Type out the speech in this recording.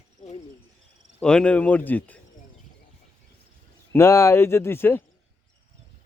ওখানে মসজিদ না, এই যে দিছে।